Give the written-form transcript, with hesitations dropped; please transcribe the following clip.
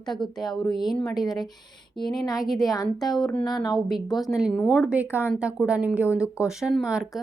ಗೊತ್ತಾಗುತ್ತೆ ಅವರು ಏನು ಮಾಡಿದ್ದಾರೆ, ಏನೇನಾಗಿದೆ ಅಂಥವ್ರನ್ನ ನಾವು ಬಿಗ್ ಬಾಸ್ನಲ್ಲಿ ನೋಡಬೇಕಾ ಅಂತ ಕೂಡ ನಿಮಗೆ ಒಂದು ಕ್ವಶನ್ ಮಾರ್ಕ್.